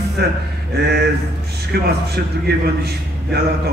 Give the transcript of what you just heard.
Chyba sprzed II wojny światowej.